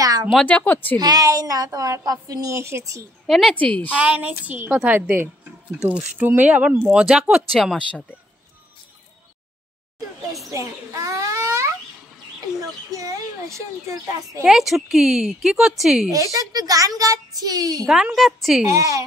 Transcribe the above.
মজা করছিলি? হ্যাঁ, এই নাও তোমার কফি নিয়ে এসেছি। এনেছিস? হ্যাঁ এনেছি। কোথায় দে। দুষ্টু মেয়ে আবার মজা করছে আমার সাথে। এই ছুটকি, কি করছিস? এই তো একটু গান গাচ্ছি। গান গাচ্ছিস? হ্যাঁ।